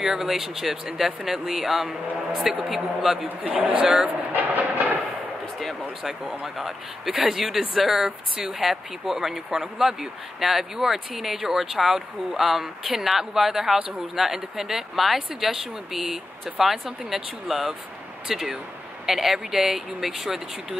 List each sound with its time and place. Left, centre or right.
0.0 s speech: centre
3.3 s speech: right
5.6 s speech: centre